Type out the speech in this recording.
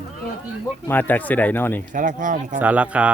มาจากเสไดนอนี่ สารคามครับ สารคา